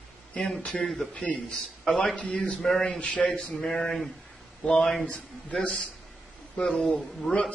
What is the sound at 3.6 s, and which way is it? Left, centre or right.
A man's voice, centre.